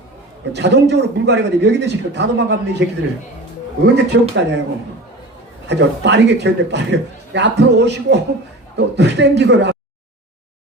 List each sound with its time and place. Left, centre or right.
0.5 s a man's voice: right
3.9 s a man's voice: right
5.6 s a man's voice: right